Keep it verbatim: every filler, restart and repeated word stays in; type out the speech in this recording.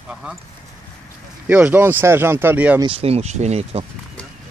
Aha. Još Don Seržant, ali ja mislim už finito.